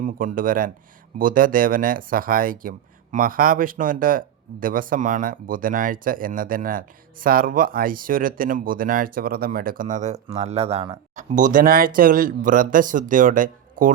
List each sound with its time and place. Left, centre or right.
0.0 s speech: right